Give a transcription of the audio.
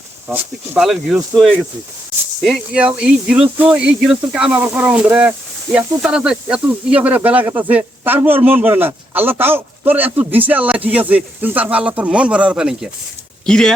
সব কি বালের গৃহস্থ হয়ে গেছে। এই গৃহস্থ কাম আবার করা মন ধরে, এত তাড়াতাড়ি এত ইয়ে করে বেলা কাটাছে, তারপর মন ভরে না। আল্লাহ তাও তোর এত দিছে আল্লাহ, ঠিক আছে, কিন্তু তারপর আল্লাহ তোর মন ভরার পায় নাকি? কি রে?